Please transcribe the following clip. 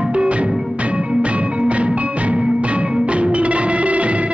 (no speech)